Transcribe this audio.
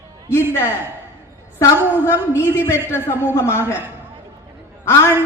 இந்த சமூகம் நீதி பெற்ற சமூகமாக, ஆண்.